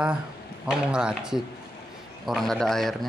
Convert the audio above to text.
Oh, mau ngeracik. Orang nggak ada airnya.